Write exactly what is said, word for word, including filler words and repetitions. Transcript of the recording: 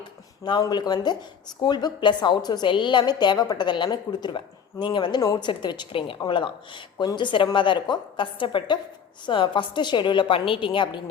நான் உங்களுக்கு வந்து school book plus out source எல்லாமே தேவைப்பட்டது எல்லாமே கொடுத்துருவேன். நீங்கள் வந்து நோட்ஸ் எடுத்து வச்சுக்கிறீங்க, அவ்வளோதான். கொஞ்சம் சிரமமாக தான் இருக்கும். கஷ்டப்பட்டு ஃபஸ்ட்டு ஷெடியூலில் பண்ணிட்டீங்க அப்படின்னா.